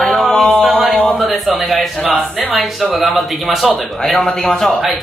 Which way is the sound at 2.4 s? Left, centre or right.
Centre.